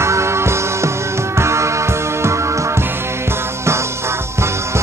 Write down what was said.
(no speech)